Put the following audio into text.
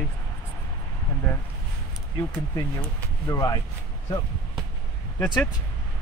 And then you continue the ride. So that's it.